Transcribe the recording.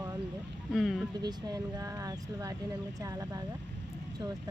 బాగుంది. ఫుడ్ విషయంగా, hostel warden చాలా బాగా చూస్తారు.